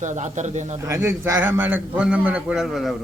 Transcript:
ಆ ಥರದ್ದು ಏನಾದ್ರು? ಅದಕ್ಕೆ ಸಹಾಯ ಮಾಡೋಕ್ಕೆ ಫೋನ್ ನಂಬರ್ ಕೊಡಲ್ವಲ್ಲ ಅವರು.